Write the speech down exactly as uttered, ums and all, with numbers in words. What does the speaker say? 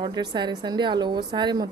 Order saris అండి. All over sari మొత్తం.